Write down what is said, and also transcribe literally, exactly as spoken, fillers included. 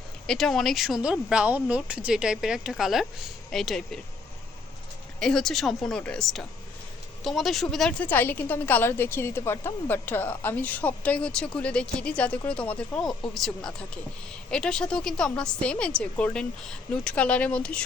এটা অনেক সুন্দর ব্রাউন নোট যে টাইপের একটা কালার, এই টাইপের। এই হচ্ছে সম্পূর্ণ ড্রেসটা। তোমাদের সুবিধার্থে চাইলে কিন্তু আমি কালার দেখিয়ে দিতে পারতাম, বাট আমি সবটাই হচ্ছে খুলে দেখিয়ে দিই যাতে করে তোমাদের কোনো অভিযোগ না থাকে। এটার সাথেও কিন্তু আমরা সেম এই যে গোল্ডেন নুট কালারের মধ্যে।